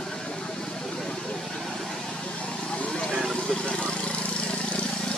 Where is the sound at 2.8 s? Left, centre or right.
Left.